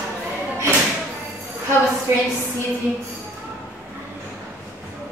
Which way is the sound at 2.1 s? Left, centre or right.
Right.